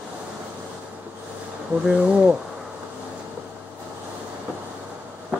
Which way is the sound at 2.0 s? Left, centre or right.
Centre.